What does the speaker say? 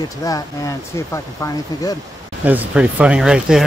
Get to that and see if I can find anything good. This is pretty funny right there.